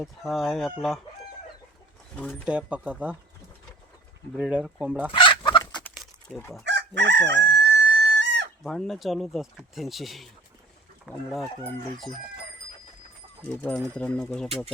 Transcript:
हा आहे आपला उलट्या पकाचा ब्रीडर कोंबडा. हे पहा, हे पहा, भांडणं चालूच असतात त्यांची, कोंबडा कोंबडीची. हे पहा मित्रांनो, कशा प्रकारे.